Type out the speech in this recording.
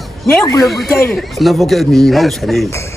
Nin ye gulɔ bouteille de. Sinafɔkɛ nin ka fisa ne ye.